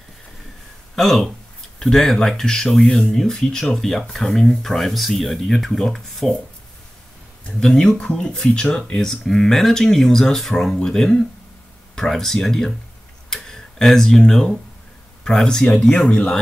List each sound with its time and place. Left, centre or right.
0.9 s speech: centre
7.6 s speech: centre